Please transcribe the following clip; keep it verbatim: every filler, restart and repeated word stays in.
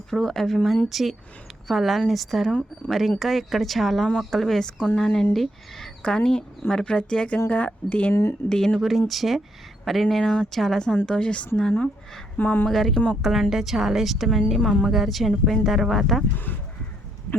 అవి మంచి ఫలాలను ఇస్తారు. మరి ఇంకా ఇక్కడ చాలా మొక్కలు వేసుకున్నానండి. కానీ మరి ప్రత్యేకంగా దీని దీని గురించే మరి నేను చాలా సంతోషిస్తున్నాను. మా అమ్మగారికి మొక్కలంటే చాలా ఇష్టమండి. మా అమ్మగారు చనిపోయిన తర్వాత.